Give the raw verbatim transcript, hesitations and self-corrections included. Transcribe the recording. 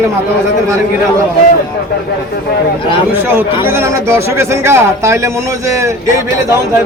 মাথা বাঁচাতে পারেন কিনা আল্লাহ ভালো। দুশো সত্তর কেজি আমরা দর্শক আছেন গা, তাইলে মনে হয় যে এই বেলে যাওন যায়।